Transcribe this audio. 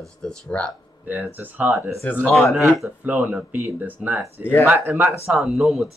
Just rap. Yeah, it's just hard. It's just hard. You know how to flow on a beat that's nice. Yeah. It might sound normal to